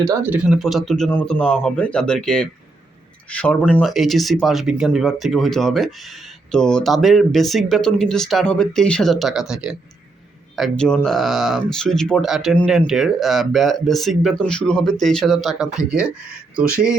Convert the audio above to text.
যেখানে 75 জনের মতো নেওয়া হবে, যাদেরকে সর্বনিম্ন এইচএসসি পাস বিজ্ঞান বিভাগ থেকে হইতে হবে। তো তাদের বেসিক বেতন কিন্তু স্টার্ট হবে 23,000 টাকা থেকে। একজন সুইচবোর্ড অ্যাটেন্ডেন্টের বেসিক বেতন শুরু হবে 23,000 টাকা থেকে। তো সেই